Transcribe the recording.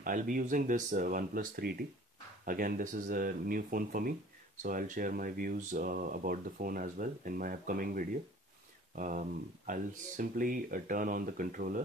I'll be using this OnePlus 3T. Again, this is a new phone for me, so I'll share my views about the phone as well in my upcoming video. I'll simply turn on the controller.